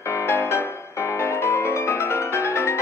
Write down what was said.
(no speech)